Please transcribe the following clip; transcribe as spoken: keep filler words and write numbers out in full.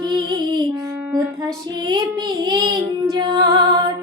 কোথা সে পিঞ্জর।